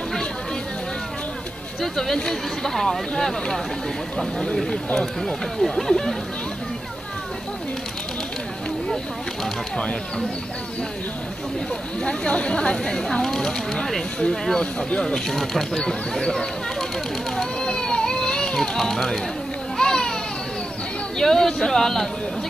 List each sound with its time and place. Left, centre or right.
2.0 s speech: centre
4.9 s speech: centre
9.8 s speech: left
12.0 s speech: left
12.7 s speech: centre
15.2 s speech: centre
15.8 s speech: centre
17.6 s baby cry: centre
19.8 s baby cry: centre
21.2 s speech: centre